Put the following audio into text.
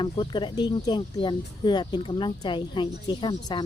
กดกระดิ่งแจ้งเตือนเพื่อเป็นกำลังใจให้เจข้ามสาม